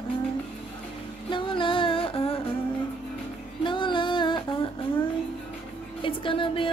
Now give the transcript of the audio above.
No lie, no lie. It's gonna be.